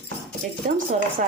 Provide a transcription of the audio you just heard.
એકદમ સરસ.